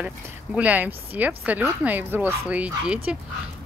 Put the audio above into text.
Гуляем все абсолютно, и взрослые, и дети.